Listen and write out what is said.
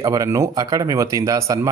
ಅವರನ್ನು ಅಕಾಡೆಮಿ ವತಿಯಿಂದ ಸನ್ಮಾನ.